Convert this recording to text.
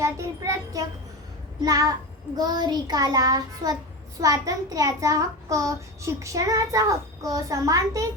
देशातील प्रत्येक नागरिकाला स्वातंत्र्याचा हक्क, शिक्षणाचा हक्क, समानतेचा.